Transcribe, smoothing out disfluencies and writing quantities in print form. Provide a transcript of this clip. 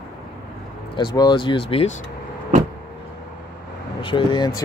as well as USBs. I'll show you the interior.